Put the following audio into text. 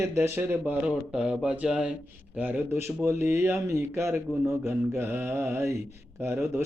দেশের বারোটা বাজায়। কার দোষ বলি আমি, কার গুণগান গাই, কার দোষ।